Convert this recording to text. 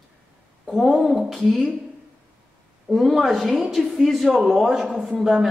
Como que um agente fisiológico fundamental